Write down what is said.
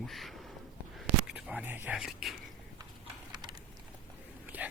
Kütüphaneye geldik. Gel.